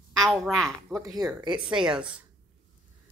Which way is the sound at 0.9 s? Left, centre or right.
Centre.